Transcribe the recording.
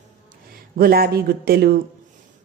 గులాబీ గుత్తెలు.